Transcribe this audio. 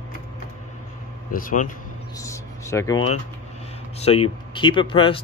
This one, second one. So you keep it pressed